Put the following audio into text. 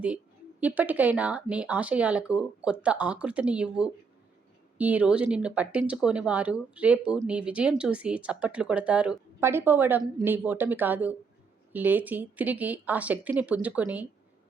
ఇప్పటికైనా నీ ఆశయాలకు కొత్త ఆకృతిని ఇవ్వు. ఈ రోజు నిన్ను పట్టించుకోని వారు రేపు నీ విజయం చూసి చప్పట్లు కొడతారు. పడిపోవడం నీ ఓటమి కాదు. లేచి తిరిగి ఆ శక్తిని పుంజుకొని.